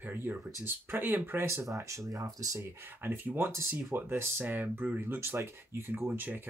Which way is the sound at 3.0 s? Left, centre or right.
Right.